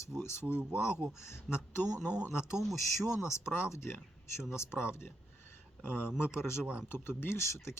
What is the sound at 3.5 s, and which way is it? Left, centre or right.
Speech, left.